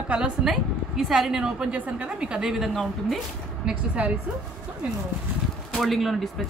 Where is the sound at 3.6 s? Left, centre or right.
Centre.